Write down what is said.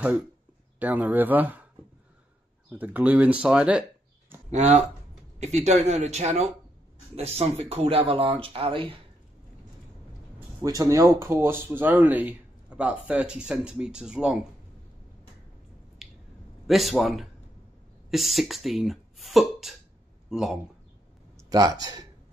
Coat down the river with the glue inside it. Now, if you don't know the channel, there's something called Avalanche Alley, which on the old course was only about 30 centimeters long. This one is 16 foot long. That